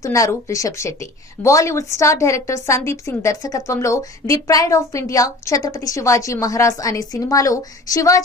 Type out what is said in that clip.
Rishab Shetty. Bollywood star director Sandeep Singh దర్శకత్వంలో the pride of India Chhatrapati Shivaji Maharaj అనే సినిమాలో శివాజీ.